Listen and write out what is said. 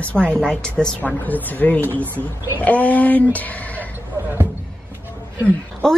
That's why I liked this one, because it's very easy. And oh.